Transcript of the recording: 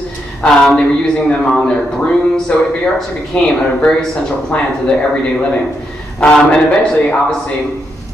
They were using them on their brooms, so it actually became a very essential plant to their everyday living. And eventually, obviously,